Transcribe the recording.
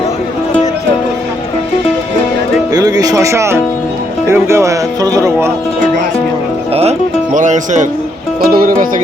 এগুলো কি শশা? এরকম কেউ? হ্যাঁ, ছোট ছোট কোয়া। হ্যাঁ, মারা গেছে। কত করে বেচা?